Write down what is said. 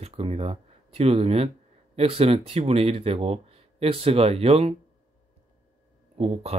될 겁니다. T로 두면 x는 t분의 1이 되고 x가 0 우극한.